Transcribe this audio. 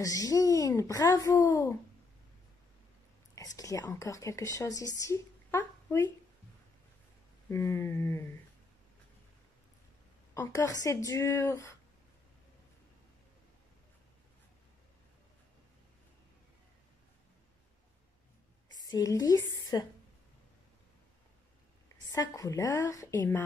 Aubergine, bravo. Est-ce qu'il y a encore quelque chose ici? Ah, oui. Encore c'est dur. C'est lisse. Sa couleur est